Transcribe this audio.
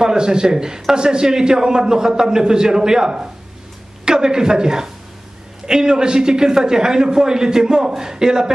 Pas la sincérité. La sincérité, Omar ibn Khattab ne faisait ruqya qu'avec le Fatiha. Il ne récitait que le Fatiha. Une fois, il était mort et la